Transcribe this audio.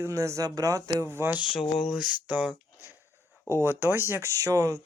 Не забрати вашого листа. От, ось якщо.